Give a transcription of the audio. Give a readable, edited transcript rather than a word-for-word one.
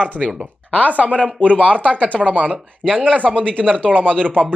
യഥാർത്ഥതയുണ്ടോ? ആ സമരം ഒരു വാർത്താ കച്ചവടമാണ്. ഞങ്ങളെ സംബന്ധിക്കുന്നിടത്തോളം അതൊരു.